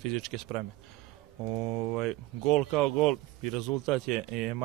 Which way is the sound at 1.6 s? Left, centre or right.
Right.